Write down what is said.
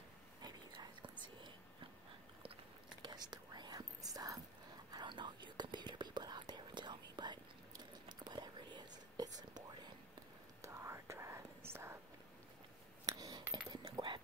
Maybe you guys can see it. I guess the RAM and stuff. I don't know, you computer people out there will tell me, but whatever it is, it's important. The hard drive and stuff. And then the graphics.